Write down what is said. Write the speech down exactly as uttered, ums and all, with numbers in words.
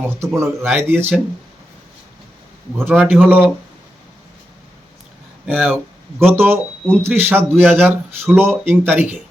মহত্বপূর্ণ রায় দিয়েছেন। ঘটনাটি হলো, গত উনত্রিশ সাত দুই হাজার ষোলো ইং তারিখে।